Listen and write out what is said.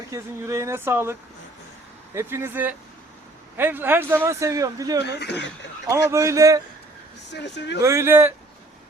Herkesin yüreğine sağlık. Hepinizi her zaman seviyorum biliyorsunuz. Ama böyle Seni seviyorum. Böyle.